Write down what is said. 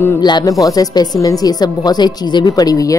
Lab में बहुत सारे स्पेसिमेंट्स, ये सब बहुत सारी चीजें भी पड़ी हुई है।